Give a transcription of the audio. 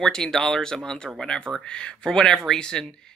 $14 a month or whatever, for whatever reason.